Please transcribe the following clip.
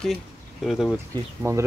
Który to był taki mądry.